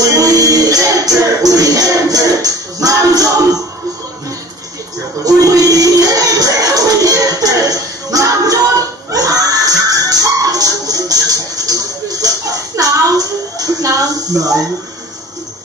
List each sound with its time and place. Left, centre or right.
0.1 s music: right
5.2 s music: right
13.6 s speech: right